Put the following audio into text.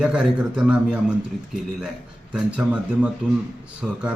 कार्यकर्त्यांना आम्ही आमंत्रित केलेलं आहे. त्यांच्या माध्यमातून सहकार.